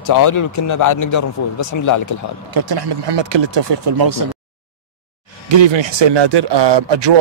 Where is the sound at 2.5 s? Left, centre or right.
Right.